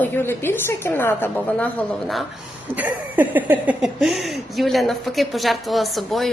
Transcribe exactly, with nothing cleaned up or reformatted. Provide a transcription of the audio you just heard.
У Юлі більша кімната, бо вона головна. Юля навпаки пожертвувала собою.